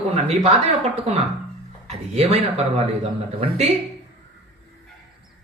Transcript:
నీ పాదమే పట్టుకున్నాను, అది ఏమైనా పర్వాలేదు అన్నటువంటి.